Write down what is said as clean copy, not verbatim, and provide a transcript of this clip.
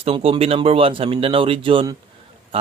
Itong combi number 1 sa Mindanao Region,